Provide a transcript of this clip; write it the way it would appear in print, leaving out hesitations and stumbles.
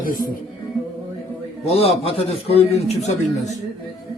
Patatestir. Vallahi patates koyulduğunu kimse bilmez.